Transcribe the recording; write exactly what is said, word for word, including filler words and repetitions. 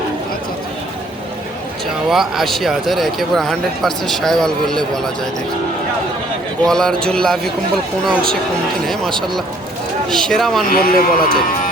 চাওয়া আশি হাজার, একেবারে হান্ড্রেড পার্সেন্ট সাহেবাল বললে বলা যায়। দেখেন গলার জোর, লাভি কম্বল কোনো অংশে কমতি নেই, মাসাল্লাহ সেরা মান বললে বলা যায়।